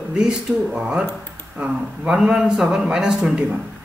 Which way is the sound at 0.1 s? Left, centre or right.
Centre.